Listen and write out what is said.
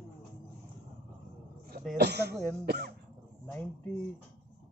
అంటే ఎంతకు 90.